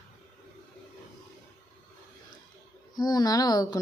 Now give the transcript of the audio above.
3ஆல் வகுக்கணும்.